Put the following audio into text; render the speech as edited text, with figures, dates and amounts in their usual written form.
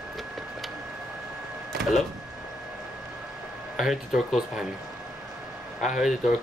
Hello? I heard the door close behind me. I heard the door.